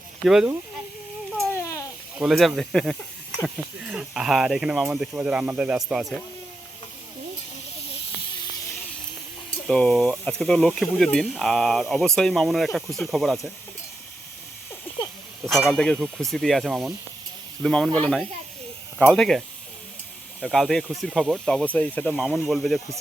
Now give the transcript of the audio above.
কী বলবো, কলে যাবে। আর এখানে মামন দেখতে পাচ্ছি রান্নাতে ব্যস্ত আছে। তো আজকে তো লক্ষ্মী পুজোর দিন, আর অবশ্যই মামনের একটা খুশির খবর আছে। তো সকাল থেকে খুব খুশিতেই আছে মামন। শুধু মামন বলে নাই, কাল থেকে, তো কাল থেকে খুশির খবর। তো অবশ্যই সেটা মামন বলবে যে খুশি।